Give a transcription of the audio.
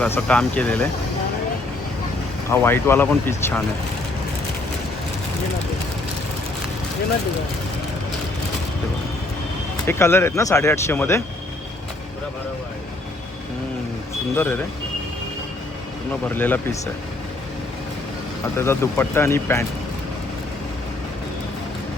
असं काम केलेलं आहे. हा व्हाईटवाला पण पीस छान आहे. हे बघा. हे कलर आहेत ना 850मध्ये? पूरा भरा हुआ है. सुंदर आहे रे, पूर्ण भरलेला पीस आहे. हा त्याचा दुपट्टा आणि पॅन्ट.